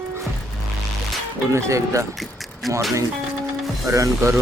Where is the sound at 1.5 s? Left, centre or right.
Right.